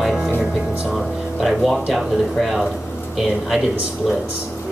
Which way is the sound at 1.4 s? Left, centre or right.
Centre.